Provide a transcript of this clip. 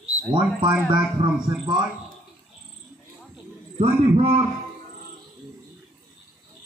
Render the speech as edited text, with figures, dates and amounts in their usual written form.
1 point back from set ball. 24.